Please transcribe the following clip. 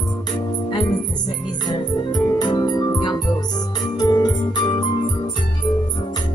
Annet-as izer Gambus.